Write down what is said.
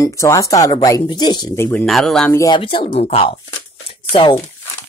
So I started writing petitions. They would not allow me to have a telephone call. So